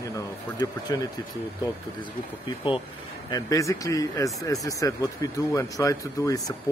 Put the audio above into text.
For the opportunity to talk to this group of people. And basically, as you said, what we do and try to do is support.